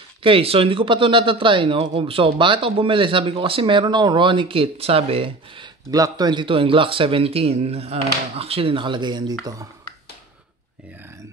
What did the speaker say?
Okay, so hindi ko pa ito natatry, no? So, bakit ako bumili? Sabi ko kasi meron akong Ronnie kit, sabi, Glock 22 and Glock 17. Actually, nakalagay yan dito. Ayan.